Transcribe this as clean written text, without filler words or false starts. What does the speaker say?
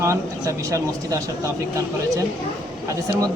একটা বিশাল মসজিদে আসার তৌফিক দান করেছেন। হাদিসের মধ্যে।